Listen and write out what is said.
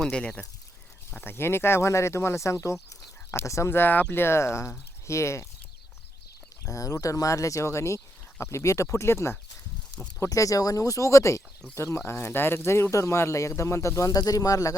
दिले. तर आता ह्याने काय होणार आहे तुम्हाला सांगतो. आता समजा आपल्या हे रुटर मारल्याच्या वगानी आपली बेटं फुटलेत ना, मग फुटल्याच्या वगानी ऊस उगत आहे. रुटर डायरेक्ट जरी रुटर मारला एकदा म्हणता दोनदा जरी मारला का.